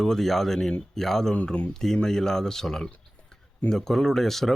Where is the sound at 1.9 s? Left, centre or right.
Centre.